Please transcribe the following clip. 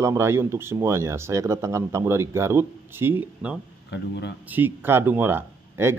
Salam rahayu untuk semuanya. Saya kedatangan tamu dari Garut, Kadungora. Cikadungora.